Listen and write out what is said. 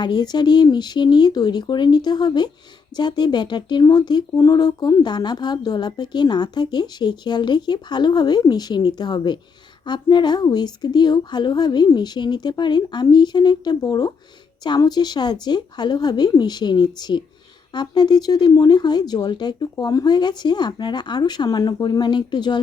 নাড়িয়ে চাড়িয়ে মিশিয়ে নিয়ে তৈরি করে নিতে হবে, যাতে ব্যাটারটির মধ্যে কোনো রকম দানা ভাব দলা পাকিয়ে না থাকে, সেই খেয়াল রেখে ভালোভাবে মিশিয়ে নিতে হবে। আপনারা হুইস্ক দিয়েও ভালোভাবে মিশিয়ে নিতে পারেন। আমি এখানে একটা বড় চামচের সাহায্যে ভালোভাবে মিশিয়ে নিচ্ছি। আপনাদের যদি মনে হয় জলটা একটু কম হয়ে গেছে, আপনারা আরও সামান্য পরিমাণে একটু জল।